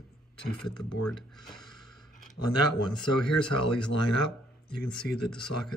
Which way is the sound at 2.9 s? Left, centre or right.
Centre.